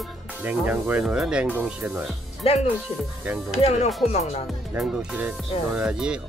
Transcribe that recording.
냉장고에 넣어요? 냉동실에 넣어요? 냉동실에. 냉동실에. 그냥 넣으면 고막 나는. 냉동실에 예. 넣어야지.